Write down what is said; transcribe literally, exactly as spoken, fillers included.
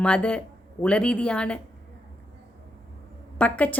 மத உளரீதியான பக்கச்.